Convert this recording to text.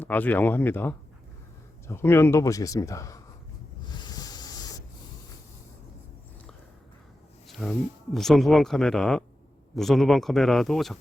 아주 양호합니다. 자, 후면도 보시겠습니다. 자, 무선 후방 카메라도.